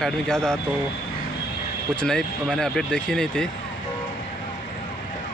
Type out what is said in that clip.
Side में गया था तो कुछ नई मैंने अपडेट देखी नहीं थी।